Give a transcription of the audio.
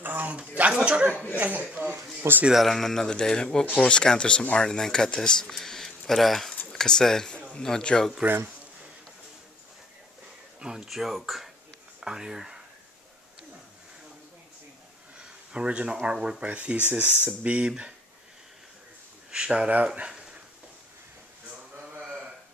iPhone charger? Yeah. We'll see that on another day. We'll scan through some art and then cut this. But like I said, no joke, Grim. No joke out here. Original artwork by Thesis Sabib. Shout out.